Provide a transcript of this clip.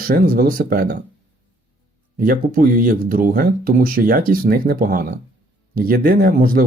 Шин з велосипеда. Я купую їх вдруге, тому що якість в них непогана. Єдине, можливо,